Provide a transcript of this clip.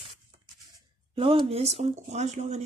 L'OMS encourage l'organisation.